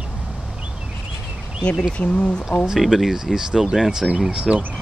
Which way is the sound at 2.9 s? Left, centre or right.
Centre.